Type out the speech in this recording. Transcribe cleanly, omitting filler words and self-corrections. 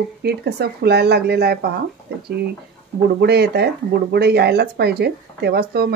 पीठ कसं फुलायला लागलेलं आहे पहा, त्याची बुडबुडे येत आहेत. बुडबुडे यायलाच पाहिजे, तेव्हाच तो.